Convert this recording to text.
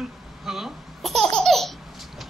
Hello?